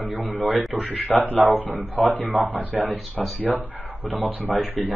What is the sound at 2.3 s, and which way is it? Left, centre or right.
Speech, right.